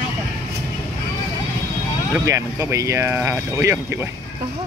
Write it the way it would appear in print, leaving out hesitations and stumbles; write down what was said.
Lúc gà mình có bị đuổi không chị Quay? Có.